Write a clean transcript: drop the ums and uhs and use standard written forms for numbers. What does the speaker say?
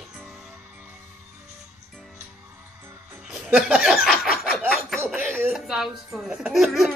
That's hilarious. That was fun.